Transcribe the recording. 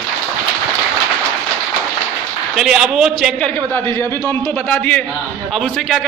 चलिए अब वो चेक करके बता दीजिए, अभी तो हम तो बता दिए, अब उसे क्या।